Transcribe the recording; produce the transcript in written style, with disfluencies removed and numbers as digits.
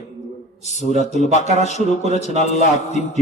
সূরাতুল বাকারা শুরু করেছেন আল্লাহ তিনটি।